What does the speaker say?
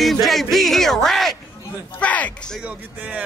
JB, he a rat. Facts. They gonna get their